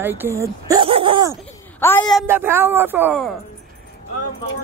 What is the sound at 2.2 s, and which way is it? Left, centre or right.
Speech, centre.